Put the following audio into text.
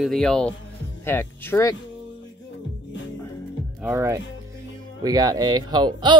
Do the old pack trick. All right. We got a Ho-Oh.